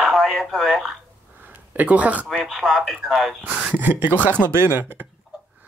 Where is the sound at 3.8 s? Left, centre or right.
Right.